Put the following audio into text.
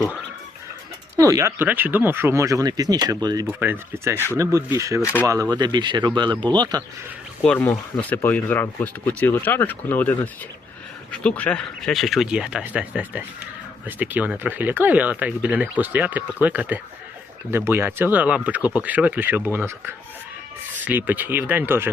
Ну, я, до речі, думав, що може вони пізніше будуть, бо в принципі це, що вони будуть більше випивали води, більше робили болота. Корму насипав їм зранку ось таку цілу чарочку на 11 штук, ще чуть-чуть є. Тась, тась, тась, тась. Ось такі вони трохи лякливі, але так як біля них постояти, покликати, то не бояться. Але лампочку поки що виключив, бо вона так сліпить. І вдень теж.